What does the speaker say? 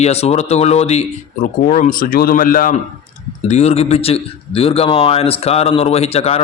സൂറത്തുകൾ ഓതി റുകൂഉം സുജൂദുമെല്ലാം ദീർഘിപ്പിച്ച് ദീർഘമായ നിസ്കാരം നിർവഹിച്ച.